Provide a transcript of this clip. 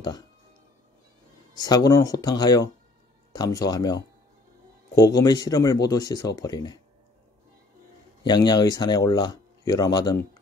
사군은 호탕하여 담소하며 고금의 시름을 모두 씻어버리네. 양양의 산에 올라 요람하던.